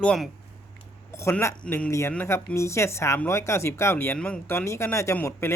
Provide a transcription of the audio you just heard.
ร่วม คนละ 1 เหรียญนะครับ มีแค่ 399 เหรียญมั้งตอนนี้ก็น่าจะหมดไปแล้ว